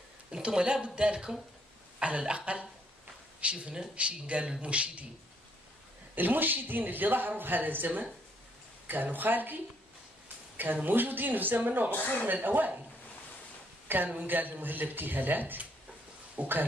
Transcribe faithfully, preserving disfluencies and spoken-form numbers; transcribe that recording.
أنتم لا بد لكم على الأقل شفنا شيء قالوا المنشدين. المنشدين اللي ظهروا في هذا الزمن كانوا خالقين، كانوا موجودين في زمننا وعصورنا الأوائل، كانوا من قال لهم الابتهالات وكانوا.